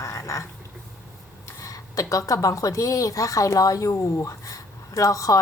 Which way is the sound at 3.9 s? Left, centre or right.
Left.